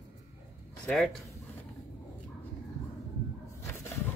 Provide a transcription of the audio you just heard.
Certo?